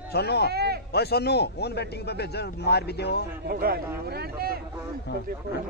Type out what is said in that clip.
सोनू ओए सोनू उन बैटिंग पे भेज मार भी दो।